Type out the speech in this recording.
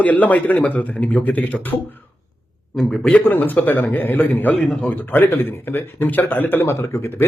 ಎಲ್ಲ ಮಾಹಿತಿಗಳು ನಿಮ್ಮ ಹತ್ರ ಇರುತ್ತೆ. ನಿಮ್ಮ ಯೋಗ್ಯತೆಗೆ ಎಷ್ಟು ಥು, ನಿಮ್ಗೆ ಬೈಯಕ್ಕೂ ನಂಗೆ ಮನ್ಸು ಬರ್ತಾ ಇಲ್ಲ. ನನಗೆ ಎಲ್ಲೋ ಇದ್ದೀನಿ, ಎಲ್ಲಿ ಹೋಗಿದ್ದು ಟಾಯ್ಲೆಟ್ ಅಲ್ಲಿ ಇದ್ದೀನಿ. ಯಾಕಂದ್ರೆ ನಿಮ್ಮ ವಿಚಾರ ಟಾಯ್ಲೆಟ್ ಅಲ್ಲೇ ಮಾತಾಡೋಕೆ ಯೋಗ್ಯತೆ. ಬೇರೆ.